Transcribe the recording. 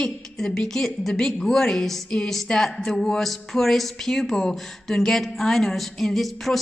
The big worry is that the world's poorest people don't get honored in this process.